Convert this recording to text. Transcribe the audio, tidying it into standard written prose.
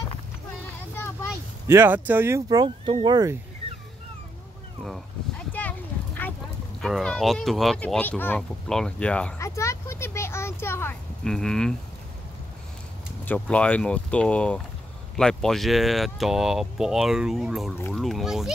Yeah, I tell you, bro. Don't worry. No. Bro, all tu ha, all tu ha, put yeah. I try to put the bait on your heart. Cho plai nó to lại bao giờ cho bỏ lu lù lù lù nó.